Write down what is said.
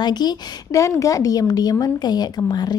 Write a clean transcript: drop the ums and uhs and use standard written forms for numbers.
Lagi dan gak diem-dieman kayak kemarin.